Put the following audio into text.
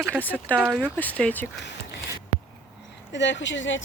Красота, як естетик. Да, я хочу зняти.